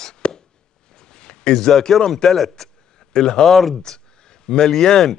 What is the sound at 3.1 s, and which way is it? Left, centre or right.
Speech, left.